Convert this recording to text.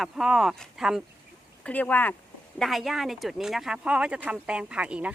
พ่อทำ เขาเรียกว่าดายหญ้าในจุดนี้นะคะ พ่อก็จะทำแปลงผักอีกนะคะ